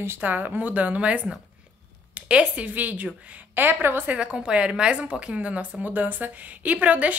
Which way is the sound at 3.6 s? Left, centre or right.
Right.